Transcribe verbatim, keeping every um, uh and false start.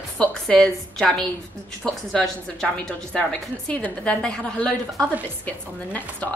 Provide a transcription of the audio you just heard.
Fox's jammy, Fox's versions of Jammy Dodgers there, and I couldn't see them, but then they had a load of other biscuits on the next aisle.